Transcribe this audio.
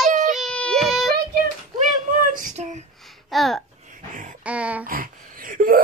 You stranger, we're monster.